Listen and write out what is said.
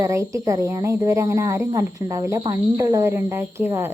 Variety കറിയാണ്. ഇതുവരെ അങ്ങനെ ആരും കണ്ടിട്ടുണ്ടാവില്ല. പണ്ടുള്ളവരുണ്ടാക്കിയ.